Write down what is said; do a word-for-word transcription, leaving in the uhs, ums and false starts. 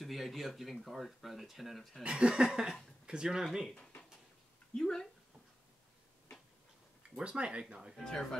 To the idea of giving garlic bread a ten out of ten. Cuz you're not me. You right. Where's my eggnog? I'm terrified.